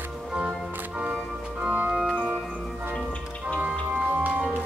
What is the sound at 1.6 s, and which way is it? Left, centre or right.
Organ, right.